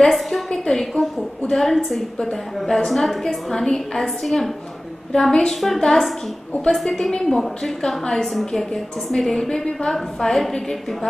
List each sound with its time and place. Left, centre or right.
0.0 s a woman's voice: centre
5.5 s a woman's voice: centre